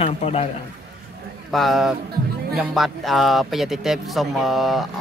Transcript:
ខាងប៉ុដែរ? បាទខ្ញុំបាទពេជ្រតិទេពសូម។